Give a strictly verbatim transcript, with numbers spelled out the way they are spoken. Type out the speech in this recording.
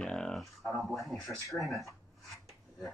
Yeah. I don't blame you for screaming. Yeah.